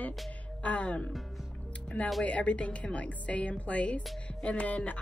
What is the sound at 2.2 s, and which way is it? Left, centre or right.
Speech, left.